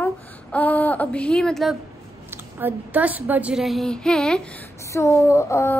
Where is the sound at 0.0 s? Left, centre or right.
Centre.